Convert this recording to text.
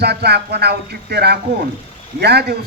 आपण औचित्य राखून या दिवस.